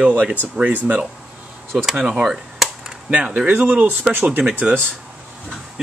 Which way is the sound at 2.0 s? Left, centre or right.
Centre.